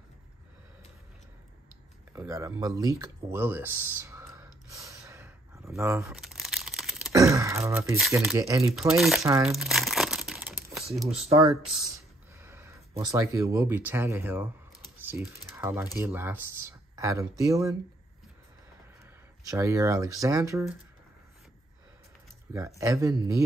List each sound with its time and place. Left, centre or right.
2.1 s a sound: centre
9.2 s speech: centre
9.5 s crumpling: centre
11.1 s speech: right
12.4 s a sound: centre
12.9 s speech: centre
19.5 s speech: centre
22.8 s speech: centre